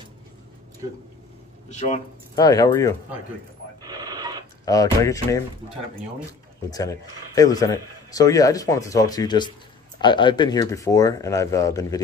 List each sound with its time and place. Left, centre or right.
1.7 s speech: left
2.3 s a man's voice: centre
3.8 s a sound: centre
4.6 s a man's voice: centre
6.7 s a man's voice: centre